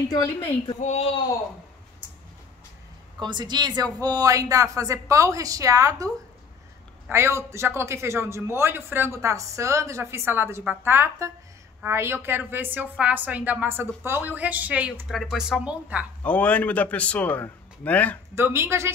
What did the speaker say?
Tem o alimento. Vou, como se diz, eu vou ainda fazer pão recheado. Aí eu já coloquei feijão de molho, o frango tá assando, já fiz salada de batata. Aí eu quero ver se eu faço ainda a massa do pão e o recheio, pra depois só montar. Olha o ânimo da pessoa, né? Domingo a gente